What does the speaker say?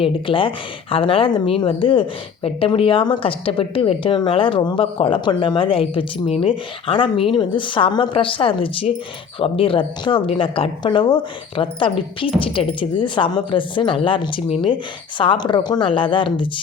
எடுக்கலை. அதனால் அந்த மீன் வந்து வெட்ட முடியாமல் கஷ்டப்பட்டு வெட்டினதுனால ரொம்ப கொலை பண்ண மாதிரி ஆகிப்போச்சு மீன். ஆனால் மீன் வந்து செம்ம ஃப்ரெஷ்ஷாக இருந்துச்சு. அப்படியே ரத்தம் அப்படி நான் கட் பண்ணவும் ரத்தம் அப்படி பீச்சிட்டு அடிச்சுது. செம்ம ஃப்ரெஷ்ஷு, நல்லா இருந்துச்சு மீன். சாப்பிட்றக்கும் நல்லா தான் இருந்துச்சு.